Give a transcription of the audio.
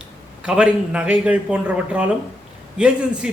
Covering நகைகள் போன்றவற்றாலும் agency.